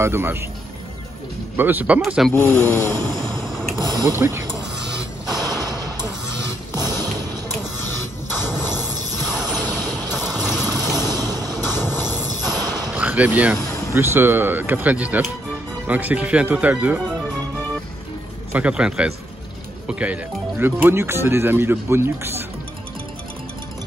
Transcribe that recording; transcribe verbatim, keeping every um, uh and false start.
Ah, dommage. Bah, c'est pas mal, c'est un beau, un beau truc. Très bien. Plus euh, quatre-vingt-dix-neuf. Donc, ce qui fait un total de cent quatre-vingt-treize. Au K L M. Le bonux, les amis, le bonux.